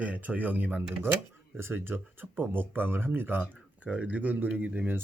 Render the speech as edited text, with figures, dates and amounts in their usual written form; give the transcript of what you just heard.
네, 저희 형이 만든 거. 그래서 이제 첫 번 먹방을 합니다. 그러니까 늙은 노력이 되면서.